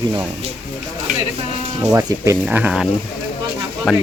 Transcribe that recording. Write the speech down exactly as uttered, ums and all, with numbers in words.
พี่น้อง บ่ว่าสิเป็นอาหาร